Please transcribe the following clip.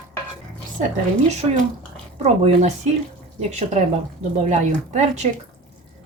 Все перемішую, пробую на сіль, якщо треба, додаю перчик.